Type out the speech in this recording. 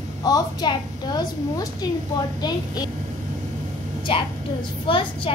Of chapters, most important chapters. First.